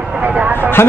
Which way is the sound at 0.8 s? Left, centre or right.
Left.